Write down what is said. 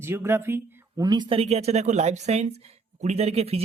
Geography, 19 তারিখে আছে দেখো লাইফ সায়েন্স, 20 তারিখে।